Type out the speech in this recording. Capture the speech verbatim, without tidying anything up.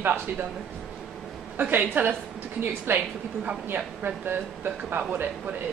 You've actually done this. Okay, tell us, can you explain for people who haven't yet read the book about what it what it is?